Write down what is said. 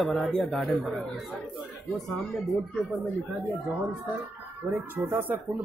बना दिया, गार्डन बना दिया। वो सामने बोर्ड के ऊपर में लिखा दिया जौहर स्थल और एक छोटा सा कुंड।